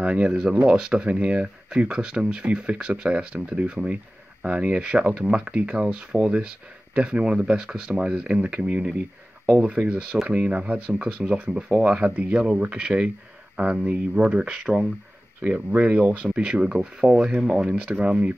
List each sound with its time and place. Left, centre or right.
0.0 s speech: centre